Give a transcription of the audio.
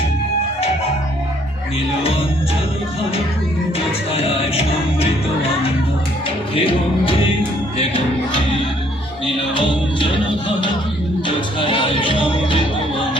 নীল অঞ্জন ঘন কুঞ্জ ছায়ায় সমৃত অম্বর, হে গম্ভীর, হে গম্ভীর, নীল অঞ্জন ঘন কুঞ্জ ছায়ায় সমৃত।